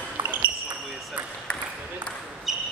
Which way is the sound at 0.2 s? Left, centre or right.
Right.